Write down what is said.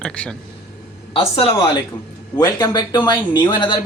Action. আসসালামু আলাইকুম, welcome back to my new another.